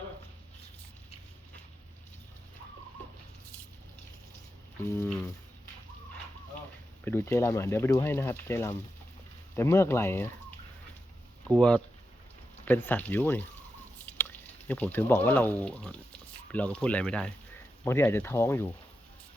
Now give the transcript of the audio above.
ไปดูเจลำหน่อยเดี๋ยวไปดูให้นะครับ เจลำ แต่เมือกไหลนะ กลัว เป็นสัตว์อยู่นี่ นี่ผมถึงบอกว่าเรา ก็พูดอะไรไม่ได้ บางทีอาจจะท้องอยู่